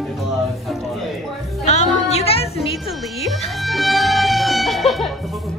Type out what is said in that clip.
You guys need to leave.